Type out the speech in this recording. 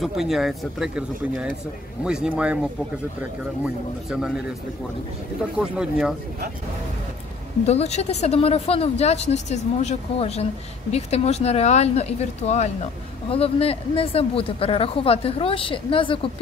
Зупиняється, трекер зупиняється. Ми знімаємо покази трекера, ми, Національний реєстр рекордів. І так кожного дня. Долучитися до марафону вдячності зможе кожен. Бігти можна реально і віртуально. Головне – не забути перерахувати гроші на закупівлю.